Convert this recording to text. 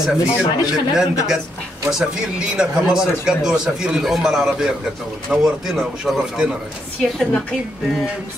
سفير للبنان بجد، وسفير لينا كمصر بجد، وسفير للأمة العربية بجد. نورتنا وشرفتنا. سيادة النقيب.